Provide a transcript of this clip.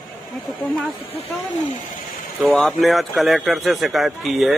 तो आपने आज कलेक्टर से शिकायत की है।